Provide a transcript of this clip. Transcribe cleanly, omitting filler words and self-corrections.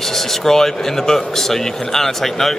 Scribe in the book, so you can annotate notes.